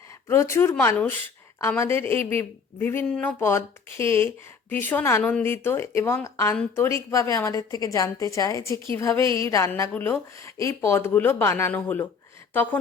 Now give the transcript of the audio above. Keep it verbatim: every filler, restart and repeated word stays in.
প্রচুর মানুষ আমাদের এই বিভিন্ন পদ খেয়ে ভীষণ আনন্দিত এবং আন্তরিকভাবে আমাদের থেকে জানতে চায় যে কীভাবে এই রান্নাগুলো, এই পদগুলো বানানো হলো। তখন।